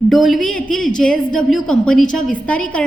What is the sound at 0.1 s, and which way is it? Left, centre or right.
A woman's voice, centre.